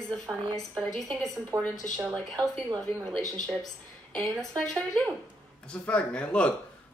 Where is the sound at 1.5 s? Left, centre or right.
Right.